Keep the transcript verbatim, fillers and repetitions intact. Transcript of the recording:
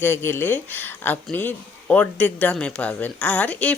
গেলে আপনি অর্ধেক দামে পাবেন। আর এই।